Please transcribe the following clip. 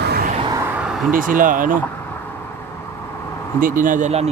Hindi sila ano, hindi dinadala.